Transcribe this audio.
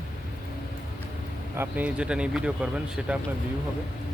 আপনি যেটা নিয়ে ভিডিও করবেন সেটা আপনার ভিউ হবে।